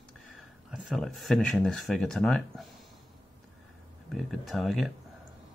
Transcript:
I feel like finishing this figure tonight. It'd be a good target.